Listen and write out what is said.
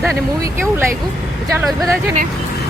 બધાને મૂવી કેવું લાગ્યું? ચાલો, એ બધા છે ને.